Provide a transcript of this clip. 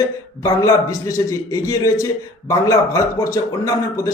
বাংলা বিজনেসে যে এগিয়ে রয়েছে, বাংলা ভারতবর্ষে অন্যান্য প্রদেশ।